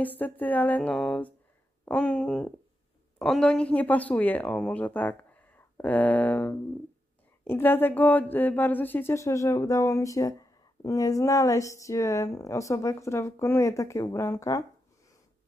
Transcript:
Niestety, ale no on do nich nie pasuje, o może tak. I dlatego bardzo się cieszę, że udało mi się znaleźć osobę, która wykonuje takie ubranka.